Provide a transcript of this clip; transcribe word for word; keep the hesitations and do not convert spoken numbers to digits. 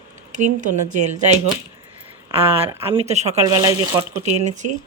Cream তো না jail, যাই হোক। আর আমি তো সকালবেলায় যে কটকটি এনেছি।